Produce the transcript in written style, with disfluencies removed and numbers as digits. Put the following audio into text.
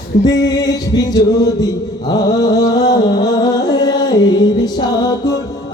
দেখবি যদি আয় রে সাগর।